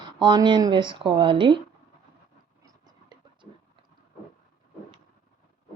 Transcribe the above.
Onion వేసుకోవాలి.